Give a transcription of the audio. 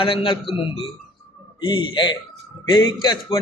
കാലങ്ങൾക്ക് മുമ്പ് ഈ.